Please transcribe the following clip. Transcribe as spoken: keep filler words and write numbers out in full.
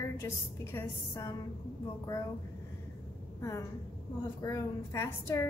Just because some will grow, um, will have grown faster.